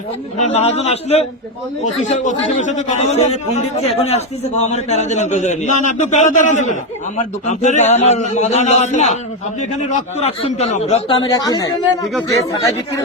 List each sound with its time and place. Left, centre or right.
0.3 s a man's voice: left